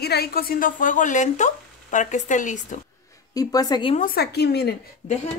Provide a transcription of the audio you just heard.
Ir ahí cociendo a fuego lento para que esté listo. Y pues seguimos aquí, miren, dejen.